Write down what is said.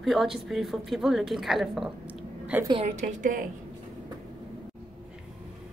We're all just beautiful people looking colorful. Happy Heritage Day.